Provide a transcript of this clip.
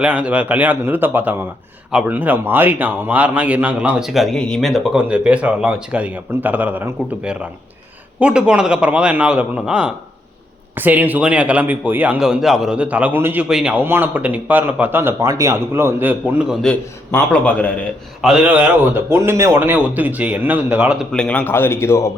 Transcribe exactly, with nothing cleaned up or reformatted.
கல்யாணத்தை கல்யாணத்தை நிறுத்த பார்த்தான் அவன் அப்படின்னு அவன் மாறிட்டான். அவன் மாறினா இருந்தாங்கெல்லாம் வச்சுக்காதீங்க, இனிமேல் இந்த பக்கம் வந்து பேசுகிறவெல்லாம் வச்சுக்காதீங்க அப்படின்னு தர தர தரன்னு கூட்டு போயிடுறாங்க. கூட்டு போனதுக்கப்புறமா தான் என்ன ஆகுது அப்படின்னா, சரின்னு சுகன்யா கிளம்பி போய் அங்கே வந்து அவர் வந்து தலை குனிஞ்சு போய் நீ அவமானப்பட்டு நிற்பாருன்னு பார்த்தா அந்த பாண்டியன் அதுக்குள்ளே வந்து பொண்ணுக்கு வந்து மாப்பிள்ளை பார்க்குறாரு. அதில் வேற அந்த பொண்ணுமே உடனே ஒத்துக்குச்சு, என்ன இந்த காலத்து பிள்ளைங்களாம் காதலிக்குதோ.